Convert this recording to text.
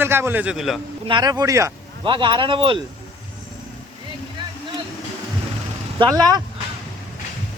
काय बोलायचं तुला? नारळ फोडूया वा, गाराणं बोल. चालला.